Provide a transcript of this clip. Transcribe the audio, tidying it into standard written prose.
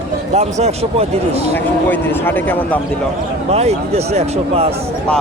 দাম 135। 135। হাটে কেমন দাম দিল? ভাই দিতেছে 105।